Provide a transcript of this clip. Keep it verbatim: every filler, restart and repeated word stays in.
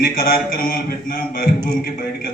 ఎన్ని కార్యక్రమాలు పెట్టినా బహిర్భూమికి బయటికి.